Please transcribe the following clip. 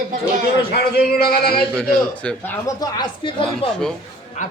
650 টাকা লাগাইছি। এই পাশে হচ্ছে আমরা তো আজকে খালি মাংস। পাবো।